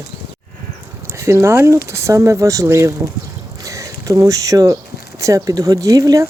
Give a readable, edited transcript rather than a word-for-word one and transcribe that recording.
Фінальну та саме важливу, тому що ця підгодівля.